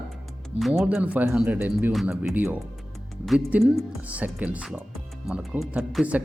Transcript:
More than 500 MB ఉన్న video with in సెకండ్స్లో మనకు 30.